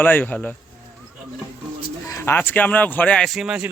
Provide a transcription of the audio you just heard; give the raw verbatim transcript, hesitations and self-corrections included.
বলাই ভালো। আজকে আমরা ঘরে আইসক্রিম আনছি।